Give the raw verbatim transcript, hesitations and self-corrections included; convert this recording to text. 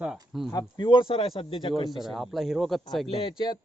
हा पिवळसर आहे सध्याच्या पिवळसर आहे. condition. आपला हिरवा कच्चा एकदम. आपल्या याच्यात.